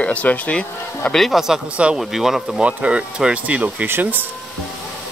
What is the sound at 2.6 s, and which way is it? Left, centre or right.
Speech, centre.